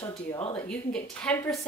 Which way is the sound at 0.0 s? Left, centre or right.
Centre.